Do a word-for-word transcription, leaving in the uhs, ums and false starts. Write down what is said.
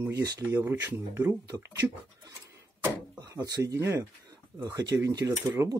Если я вручную беру, так чик, отсоединяю, хотя вентилятор работает.